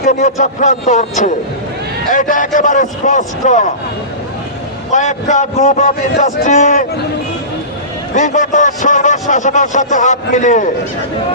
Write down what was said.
নিয়ে চক্রান্ত হচ্ছে, এটা একেবারে স্পষ্ট। কয়েকটা group of industry বিগত স্বৈর শাসনের সাথে হাত মিলিয়ে।